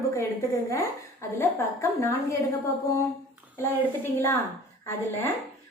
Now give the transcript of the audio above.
புக்கை எடுத்துக்கோங்க. அதுல பக்கம் 4 எடுங்க பார்ப்போம். எல்லாம் எடுத்துட்டீங்களா? அதுல